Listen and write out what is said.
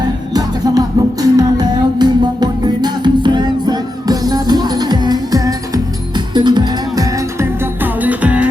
หลังจากสมัครลงตีนมาแล้วยืนมองบนเงยหน้าสู้แสงแสงเดินหน้าที่เป็นแกงแกง เป็นแบงแบงเต็มกระเป๋าเลยแบง.